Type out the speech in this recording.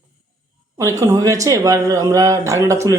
অনেকক্ষণ হয়ে গেছে, এবার আমরা ঢাকনাটা তুলে।